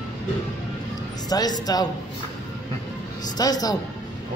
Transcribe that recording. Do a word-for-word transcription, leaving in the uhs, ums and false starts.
Stay still. Stay still.